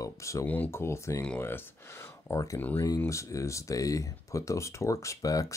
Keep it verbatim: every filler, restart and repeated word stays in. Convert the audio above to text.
So one cool thing with Arken Rings is they put those torque specs.